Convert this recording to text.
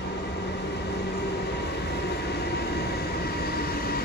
(no speech)